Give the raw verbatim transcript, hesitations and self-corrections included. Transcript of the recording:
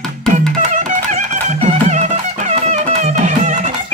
(no speech)